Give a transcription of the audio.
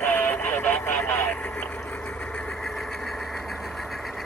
We are back online.